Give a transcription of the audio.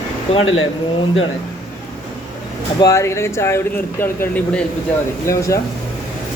ഇപ്പോൾ കണ്ടില്ലേ, മൂന്താണ്. അപ്പോൾ ആരെങ്കിലൊക്കെ ചായ കൂടി നിർത്തിയ ആൾക്കാരുണ്ടെങ്കിൽ ഇവിടെ ഏൽപ്പിച്ചാൽ മതി, ഇല്ലേ പക്ഷേ?